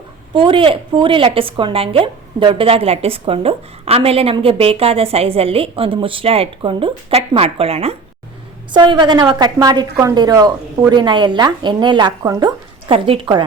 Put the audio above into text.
ಪೂರಿ ಲಟ್ಟಿಸ್ಕೊಂಡಂಗೆ ದೊಡ್ಡದಾಗಿ ಲಟ್ಟಿಸ್ಕೊಂಡು ಆಮೇಲೆ ನಮಗೆ ಬೇಕಾದ ಸೈಜಲ್ಲಿ ಒಂದು ಮುಚ್ಚಳ ಇಟ್ಕೊಂಡು ಕಟ್ ಮಾಡ್ಕೊಳ್ಳೋಣ. ಸೊ ಇವಾಗ ನಾವು ಕಟ್ ಮಾಡಿಟ್ಕೊಂಡಿರೋ ಪೂರಿನ ಎಲ್ಲ ಎಣ್ಣೆಯಲ್ಲಿ ಹಾಕ್ಕೊಂಡು ಕರ್ದಿಟ್ಕೊಳ್ಳೋಣ.